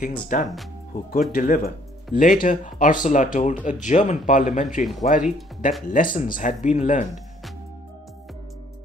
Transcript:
Things done, who could deliver. Later, Ursula told a German parliamentary inquiry that lessons had been learned.